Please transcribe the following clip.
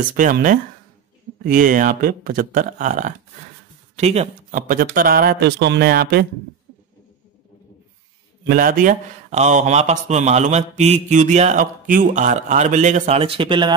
इस पे हमने ये यहाँ पे 75 आ रहा है, ठीक है। अब 75 आ रहा है तो इसको हमने यहाँ पे मिला दिया और हमारे पास तुम्हें मालूम है PQ दिया और QR R मिलेगा 6.5 पे लगा।